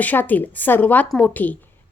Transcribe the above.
वर्षातील सर्वात मोठी.